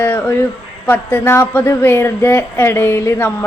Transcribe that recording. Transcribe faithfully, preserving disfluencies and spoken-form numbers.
ഒരു പത്ത് നാൽപ്പത് പേരുടെ ഇടയിൽ നമ്മൾ.